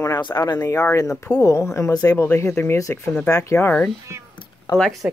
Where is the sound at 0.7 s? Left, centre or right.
Left.